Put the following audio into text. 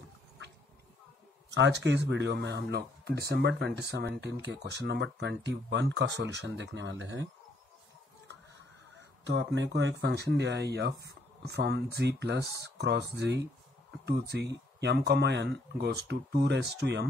आज के इस वीडियो में हम लोग दिसंबर 2017 के क्वेश्चन नंबर 21 का सॉल्यूशन देखने वाले हैं। तो अपने को एक फंक्शन दिया है f from g plus cross g to g m comma n goes to 2 raise to m।